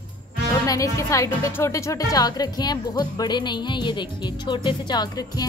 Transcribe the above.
और मैंने इसके साइडों पे छोटे छोटे चाक रखे हैं, बहुत बड़े नहीं हैं, ये देखिए छोटे से चाक रखे हैं।